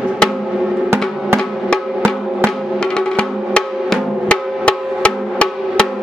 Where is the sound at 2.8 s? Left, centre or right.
Centre.